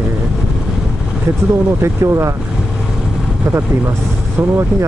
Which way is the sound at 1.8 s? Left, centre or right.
Right.